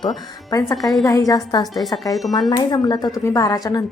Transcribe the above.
पण सकाळी घाई जास्त असते. सकाळी तुम्हाला नाही जमलं तर तुम्ही 12च्या नंतर.